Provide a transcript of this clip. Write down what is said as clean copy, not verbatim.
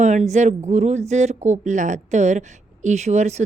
पण जर गुरु जर कोपला तर ईश्वर.